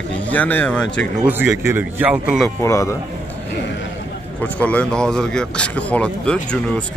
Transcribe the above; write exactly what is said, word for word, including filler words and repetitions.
Yana ham anchagina o'ziga kelib yaltillab qoladi. Qo'chqorlar endi hozirgi qishki holatda juni o'sgan.